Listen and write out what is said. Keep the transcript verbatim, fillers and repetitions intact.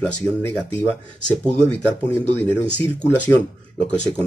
Inflación negativa se pudo evitar poniendo dinero en circulación, lo que se conoce.